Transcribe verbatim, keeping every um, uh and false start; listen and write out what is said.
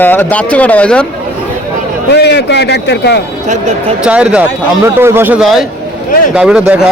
দাঁতছে কটা ভাইজান? ডাক্তার। চার দাঁত। আমরা তো ওই পাশে যাই, গাভীটা দেখা।